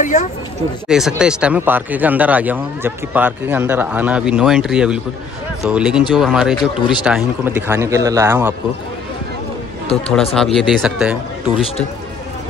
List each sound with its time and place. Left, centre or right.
0.0 s speech: left
0.8 s speech: centre
10.3 s speech: centre